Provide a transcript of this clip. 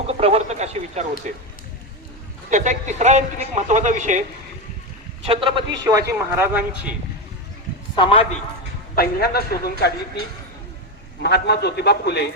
प्रवर्तक असे विचार होते. त्याचा एक तिसरा आणखी एक महत्वाचा विषय, छत्रपती शिवाजी महाराजांची समाधी पहिल्यांदा शोधून काढली ती महात्मा ज्योतिबा फुले.